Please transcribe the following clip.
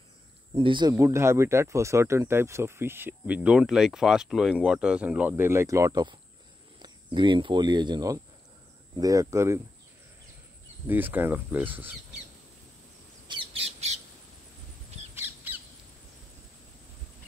This is a good habitat for certain types of fish which don't like fast flowing waters and they like lot of green foliage and all. They occur in these kind of places.